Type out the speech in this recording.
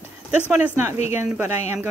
This one is not vegan, but I am going